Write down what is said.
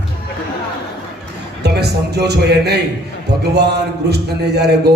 તમે સમજો છો એ નહીં. ભગવાન કૃષ્ણને જ્યારે